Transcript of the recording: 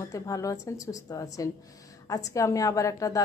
ভালো আছেন, সুস্থ আছেন। আজকে আমি আবার একটা।